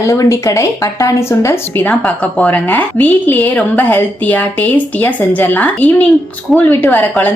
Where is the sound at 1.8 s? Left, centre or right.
Centre.